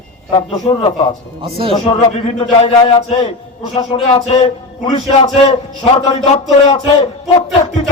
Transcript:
তার দোসররা তো আছে, দোসররা বিভিন্ন জায়গায় আছে, প্রশাসনে আছে, পুলিশে আছে, সরকারি দপ্তরে আছে, প্রত্যেকটি।